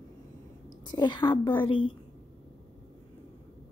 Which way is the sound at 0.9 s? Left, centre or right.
Centre.